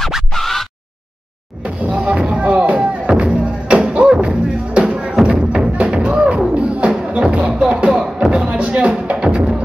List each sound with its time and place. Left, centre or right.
0.3 s scratch: centre
1.6 s music: right